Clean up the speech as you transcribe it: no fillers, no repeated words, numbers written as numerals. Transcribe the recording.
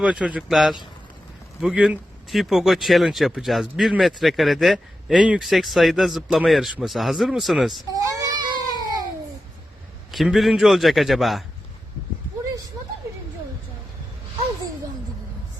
Merhaba çocuklar. Bugün T-Pogo Challenge yapacağız. 1 metrekarede en yüksek sayıda zıplama yarışması. Hazır mısınız? Evet. Kim birinci olacak acaba? Bu yarışmada birinci olacağım. Al ben.